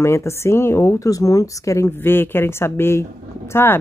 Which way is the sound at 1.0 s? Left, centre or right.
Left.